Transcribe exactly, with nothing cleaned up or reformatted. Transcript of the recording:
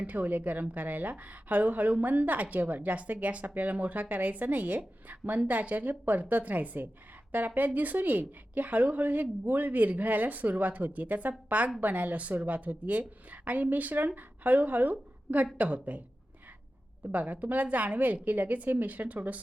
ठेवले गरम करायला. हळूहळू मंद आचेवर, जास्त गॅस आपल्याला मोठा करायचा नाही आहे, मंद आचेवर हे परतत राहायचे. तर आपल्याला दिसून येईल की हळूहळू हे गूळ विरघळायला सुरुवात होती, त्याचा पाक बनायला सुरुवात होती आहे आणि मिश्रण हळूहळू घट्ट होतं आहे. तर बघा, तुम्हाला जाणवेल की लगेच हे मिश्रण थोडंसं.